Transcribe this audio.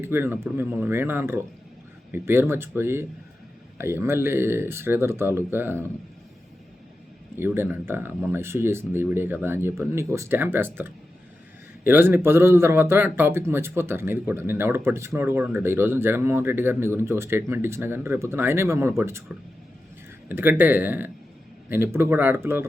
వెళ్ళినప్పుడు మిమ్మల్ని వీణ అనరు, మీ పేరు మర్చిపోయి ఆ ఎమ్మెల్యే శ్రీధర్ తాలూకా ఈవిడేనంట, మొన్న ఇష్యూ చేసింది ఈవిడే కదా అని చెప్పి నీకు స్టాంప్ వేస్తారు. ఈరోజు నీ 10 రోజుల తర్వాత టాపిక్ మర్చిపోతారు నీది కూడా. నిన్ను ఎవడు పట్టించుకునేవాడు కూడా ఉండడు. ఈరోజు జగన్మోహన్ రెడ్డి గారు నీ గురించి ఒక స్టేట్మెంట్ ఇచ్చినా కానీ రేపొద్దున ఆయనే మిమ్మల్ని పట్టించుకోడు. ఎందుకంటే నేను ఎప్పుడు కూడా ఆడపిల్లలు.